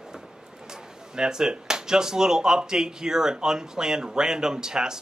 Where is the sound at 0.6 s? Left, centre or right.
Centre.